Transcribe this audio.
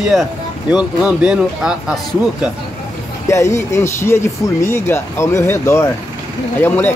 Eu lambendo açúcar, e aí enchia de formiga ao meu redor. Aí a mulher.